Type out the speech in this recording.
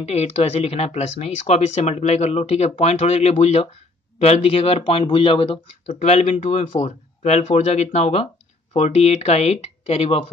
8 तो ऐसे लिखना है प्लस में, इसको आप इससे मल्टीप्लाई कर लो, ठीक है। पॉइंट थोड़ी देर के लिए भूल जाओ, 12 दिखेगा अगर पॉइंट भूल जाओगे तो 12 इंटू 4, 12 4 जा कितना होगा 48 का 8 कैरी हुआ।